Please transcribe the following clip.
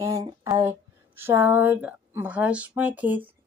And I showered, brushed my teeth.